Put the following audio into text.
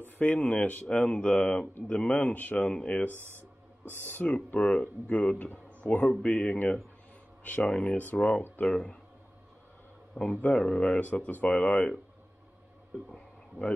Finish and the dimension is super good for being a Chinese router. I'm very, very satisfied. I